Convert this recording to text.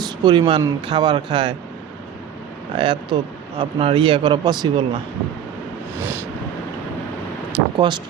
পরিমাণ খাবার খায়, এত আপনার ইয়ে করা পসিবল না। কস্ট।